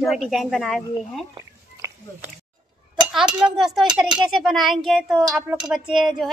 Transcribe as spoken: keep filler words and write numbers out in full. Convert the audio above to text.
जो है डिजाइन बनाए हुए हैं। तो आप लोग दोस्तों इस तरीके से बनाएंगे तो आप लोग के बच्चे जो है।